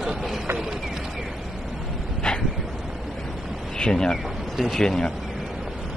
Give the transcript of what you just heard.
C'est génial, c'est génial.